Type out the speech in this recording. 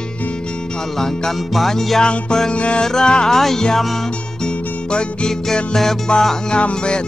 Alangkan panjang pengerak ayam, pergi ke lebak ngambek.